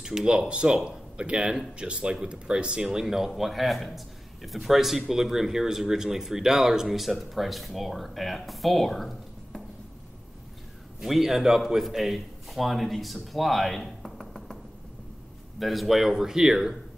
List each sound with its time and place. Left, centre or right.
0.0 s a man's voice: centre
11.0 s a man's voice: centre
15.6 s speech: centre